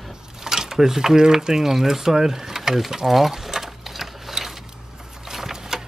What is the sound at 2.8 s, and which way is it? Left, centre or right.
Sewing machine, centre.